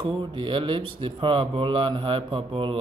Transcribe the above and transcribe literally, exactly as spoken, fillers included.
The ellipse, the parabola, and hyperbola.